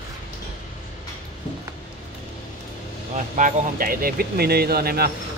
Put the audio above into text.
Rồi ba con không chạy David Mini thôi anh em nha.